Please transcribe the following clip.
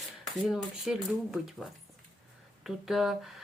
Він взагалі любить вас. Тут.